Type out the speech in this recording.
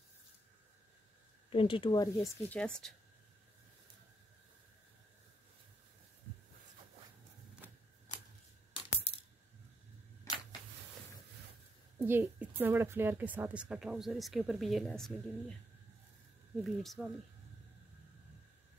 22 आ रही है इसकी चेस्ट। ये इतना बड़ा फ्लेयर के साथ इसका ट्राउज़र, इसके ऊपर भी ये लेस लगी हुई है, ये बीड्स वाली।